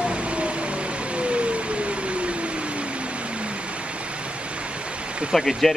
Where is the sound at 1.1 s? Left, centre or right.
Right.